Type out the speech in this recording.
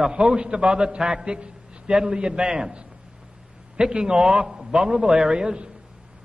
A host of other tactics steadily advanced, picking off vulnerable areas.